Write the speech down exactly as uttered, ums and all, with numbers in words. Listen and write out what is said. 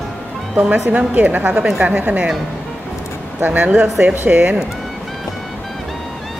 ตรง maximum grade นะคะก็เป็นการให้คะแนน จากนั้นเลือก save change.